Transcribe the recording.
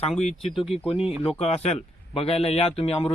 सांगू इच्छितो की कोणी लोक असेल बघायला या तुम्ही. अमृत.